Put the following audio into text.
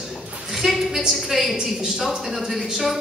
Gek met zijn creatieve stad en dat wil ik zo.